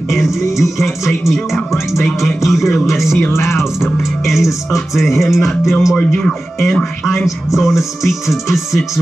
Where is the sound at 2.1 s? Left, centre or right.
Centre.